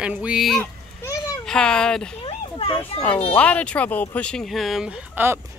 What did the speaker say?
And we had a lot of trouble pushing him up.